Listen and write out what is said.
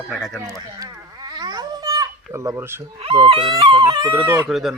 আপনার কাছে। আল্লাহ ভরসা, দোয়া করেন ইনশাআল্লাহ। তোদের দোয়া করে দেন।